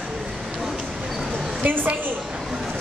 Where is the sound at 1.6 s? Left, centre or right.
Right.